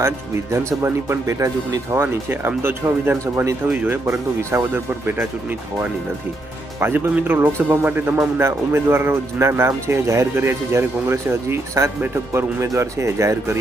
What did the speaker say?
પાંચ વિધાનસભાની પણ પેટા ચૂંટણી થવાની છે. આમ તો છ વિધાનસભાની થવી જોઈએ, પરંતુ વિસાવદર પર પેટા ચૂંટણી થવાની નથી. ભાજપે મિત્રો, લોકસભા માટે તમામ ઉમેદવારોના નામ છે એ જાહેર કર્યા છે, જ્યારે કોંગ્રેસે હજી સાત બેઠક પર ઉમેદવાર છે એ જાહેર કર્યા.